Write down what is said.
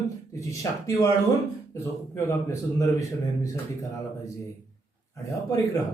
त्याची शक्ती वाढवून त्याचा उपयोग आपल्या सुंदर विश्व निर्मितीसाठी करायला पाहिजे. आणि अपरिग्रह.